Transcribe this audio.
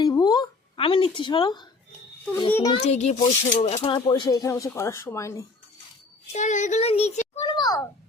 Review, আমি নিচ্ছি, সরো। নিচে গিয়ে পরিষ্কার করবো, এখন আর পরিষ্কার এখানে বসে করার সময় নেই। চলো, এগুলো নিচে করবো।